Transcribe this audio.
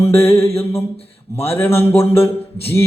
എന്നും മരണം കൊണ്ട്.